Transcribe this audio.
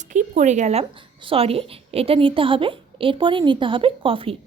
Skip করে গেলাম, sorry, এটা নিতে হবে। এরপরে নিতে হবে কফি।